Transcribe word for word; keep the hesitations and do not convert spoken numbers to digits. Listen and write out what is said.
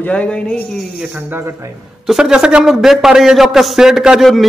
जाएगा ही नहीं कि ये ठंडा का टाइम है। तो सर जैसा कि हम लोग देख पा रहे हैं जो आपका सेट का जो।